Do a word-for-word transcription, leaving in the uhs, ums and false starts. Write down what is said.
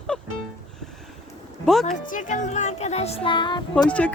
Bak. Hoşçakalın arkadaşlar. Hoşça.